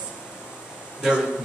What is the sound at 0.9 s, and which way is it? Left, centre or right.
Speech, centre.